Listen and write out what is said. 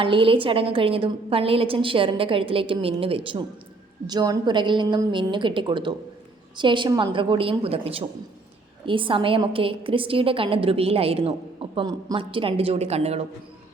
പള്ളിയിലെ ചടങ്ങ് കഴിഞ്ഞതും പള്ളിയിലച്ചൻ ഷെറിന്റെ കഴുത്തിലേക്ക് മിന്നു വെച്ചു. ജോൺ പുറകിൽ നിന്നും മിന്നു കെട്ടിക്കൊടുത്തു. ശേഷം മന്ത്രകോടിയും പുതപ്പിച്ചു. ഈ സമയമൊക്കെ ക്രിസ്റ്റിയുടെ കണ്ണ് ധ്രുവിയിലായിരുന്നു. ഒപ്പം മറ്റു രണ്ട് ജോഡി കണ്ണുകളും.